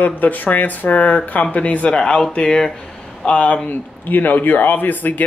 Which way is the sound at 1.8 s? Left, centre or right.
Left.